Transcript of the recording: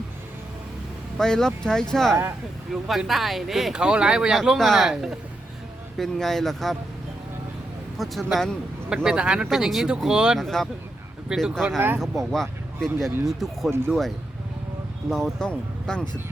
ไปรับใช้ชาติ อยู่ภาคใต้นี่ ขึ้นเขาหลายบ่อยากลง ภาคใต้ นะ เป็นไงล่ะครับ เพราะฉะนั้น มันเป็นทหารมันเป็นอย่างนี้ทุกคน นะครับ มันเป็นทุกคนนะ ทหารเขาบอกว่าเป็นอย่างนี้ทุกคนด้วย เราต้องตั้งสติ